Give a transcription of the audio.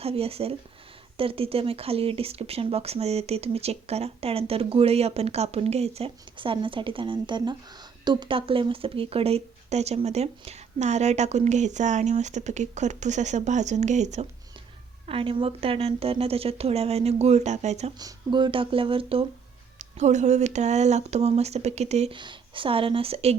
हवी असेल तर तिथे मी खाली डिस्क्रिप्शन बॉक्समध्ये देते, तुम्ही चेक करा. त्यानंतर गुळही आपण कापून घ्यायचा आहे सारणासाठी. त्यानंतर ना तूप टाकलं आहे मस्तपैकी कढईत, त्याच्यामध्ये नारळ टाकून घ्यायचा आणि मस्तपैकी खरपूस असं भाजून घ्यायचं. आणि मग त्यानंतर ना त्याच्यात थोड्या वेळाने गूळ टाकायचा. गूळ टाकल्यावर तो हळूहळू वितळायला लागतो. मग मस्तपैकी ते सारण असं एक.